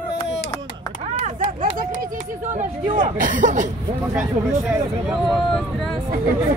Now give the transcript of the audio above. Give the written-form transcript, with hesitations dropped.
На закрытие сезона ждем. Пока не прощаются. Здравствуйте.